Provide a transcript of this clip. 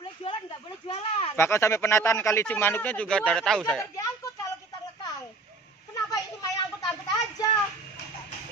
Boleh jualan, nggak boleh jualan. Bahkan sampai penataan Kali Cimanuknya juga tidak tahu saya. Diangkut kalau kita ngekang. Kenapa ini main angkut-angkut aja?